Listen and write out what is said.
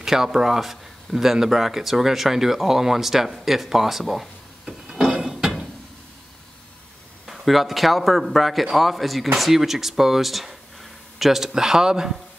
Caliper off, then the bracket. So we're going to try and do it all in one step if possible. We got the caliper bracket off, as you can see, which exposed just the hub.